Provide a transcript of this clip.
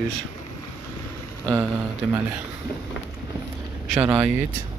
Deməli şərait.